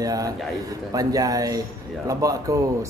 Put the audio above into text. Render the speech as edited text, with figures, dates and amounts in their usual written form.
Panjai kita. Panjai. Ya. Pelaba aku.